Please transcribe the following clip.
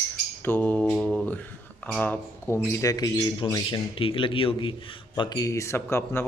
तो आपको उम्मीद है कि ये इन्फॉर्मेशन ठीक लगी होगी। बाकी सबका अपना।